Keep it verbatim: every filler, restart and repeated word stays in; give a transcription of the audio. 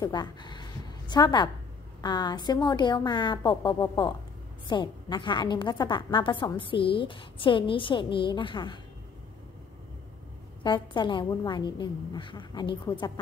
สึกว่า ชอบแบบ ซื้อโมเดลมาโปะโปะโปะโปะเสร็จนะคะ อันนี้มันก็จะแบบมาผสมสีเฉดนี้เฉดนี้นะคะ ก็จะแลวุ่นวายนิดนึงนะคะ อันนี้ครูจะ